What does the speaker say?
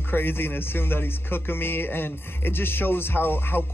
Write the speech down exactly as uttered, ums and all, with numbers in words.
Crazy and assume that he's cooking me, and it just shows how how.